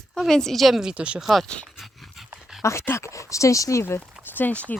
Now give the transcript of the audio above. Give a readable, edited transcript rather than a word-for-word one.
No więc idziemy, Witusiu, chodź. Ach tak, szczęśliwy, szczęśliwy.